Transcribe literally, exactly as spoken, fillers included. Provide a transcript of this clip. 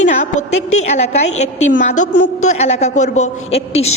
না প্রত্যেকটি এলাকায় একটি মাদকমুক্ত এলাকা করব, একটি।